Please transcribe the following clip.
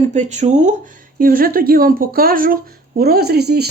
Печу і вже тоді вам покажу у розрізі.